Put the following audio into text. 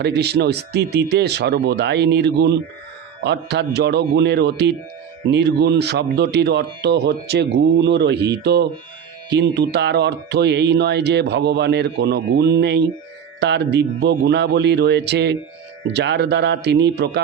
হরে কৃষ্ণ স্থিতিতে সর্বদাই নির্গুণ, অর্থাৎ জড়গুণের অতীত। নির্গুণ শব্দটির অর্থ হচ্ছে গুণরহিত, কিন্তু তার অর্থ এই নয় যে ভগবানের কোনো গুণ নেই। তার দিব্য গুণাবলী রয়েছে, যার দ্বারা তিনি প্রকাশ।